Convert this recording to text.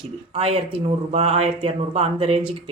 1100 ரூபா, 1200 ரூபா அந்த ரேஞ்சுக்கு.